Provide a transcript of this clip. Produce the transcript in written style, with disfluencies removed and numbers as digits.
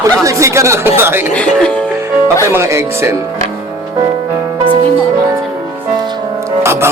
Magsiksikan lang tayo. Patay mga eggshell. Sabihin mo abangan sa Lunes. Abang.